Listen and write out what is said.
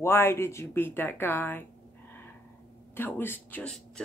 Why did you beat that guy? That was just